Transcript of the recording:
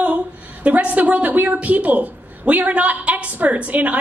The rest of the world that we are people. We are not experts in